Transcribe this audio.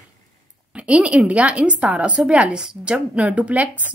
In India in 1742, जब duplex.